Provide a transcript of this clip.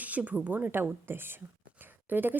ভুবন এটা উদ্দেশ্য। তো এটাকে।